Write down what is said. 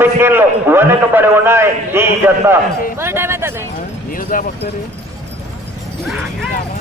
సెకండ్లు వెనుకబడి ఉన్నాయి ఈ జత. టైం అవుతుంది.